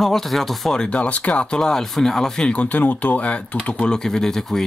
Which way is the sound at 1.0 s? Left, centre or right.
Left.